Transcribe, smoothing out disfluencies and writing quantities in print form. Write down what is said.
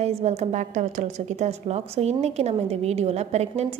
Guys, welcome back to our channel Sugitha's vlog. So இன்றைக்கி நம்ம இந்த வீடியோவில் ப்ரெக்னென்சி